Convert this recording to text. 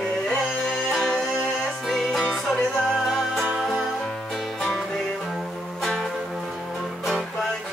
Eres mi soledad, mejor compañía.